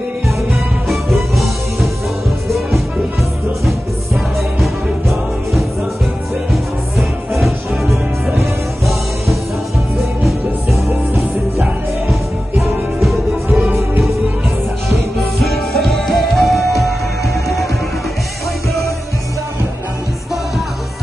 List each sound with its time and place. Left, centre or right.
0.8 s music: centre
6.5 s music: centre
10.9 s music: right
13.7 s music: right
15.3 s music: centre